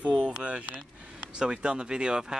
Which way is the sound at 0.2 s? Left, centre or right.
Right.